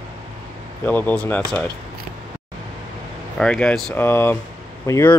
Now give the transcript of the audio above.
Yellow goes on that side. All right, guys, when you're